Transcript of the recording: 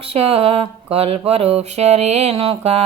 Kalpavriksha Renuka.